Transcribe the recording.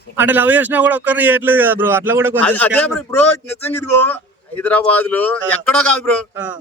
అంటే లవ్ చేసినా కూడా ఒక్కరిని చేయట్లేదు కదా బ్రో, అట్లా కూడా కొంచెం అదే బ్రో, నిజంగా ఇదిగో హైదరాబాద్ లో ఎక్కడో కాదు బ్రో.